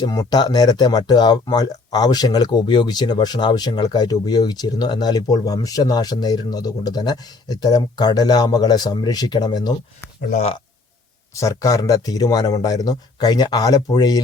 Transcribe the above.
മുട്ട നേരത്തെ മറ്റ് ആവശ്യങ്ങൾക്ക് ഉപയോഗിച്ചിരുന്നു, ഭക്ഷണ ആവശ്യങ്ങൾക്കായിട്ട് ഉപയോഗിച്ചിരുന്നു. എന്നാൽ ഇപ്പോൾ വംശനാശം നേരിടുന്നത് കൊണ്ട് തന്നെ ഇത്തരം കടലാമകളെ സംരക്ഷിക്കണമെന്നും ഉള്ള സർക്കാരിന്റെ തീരുമാനമുണ്ടായിരുന്നു. കഴിഞ്ഞ ആലപ്പുഴയിൽ.